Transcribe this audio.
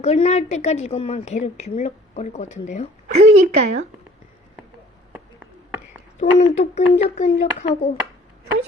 끝날 때까지 이것만 계속 주물럭거릴 것 같은데요? 그니까요. 손은 또 끈적끈적하고.